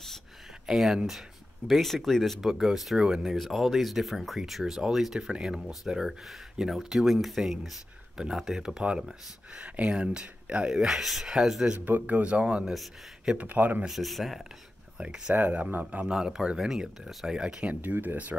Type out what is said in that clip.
And basically this book goes through and there's all these different creatures, all these different animals that are, you know, doing things, but not the hippopotamus. And as this book goes on, this hippopotamus is sad. Like, sad, I'm not a part of any of this. I can't do this, or